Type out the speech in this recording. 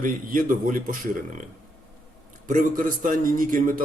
Є доволі поширеними. При використанні нікель-металевих